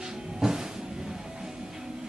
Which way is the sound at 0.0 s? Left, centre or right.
Centre.